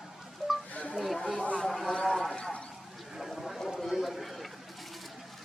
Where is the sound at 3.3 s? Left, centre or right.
Centre.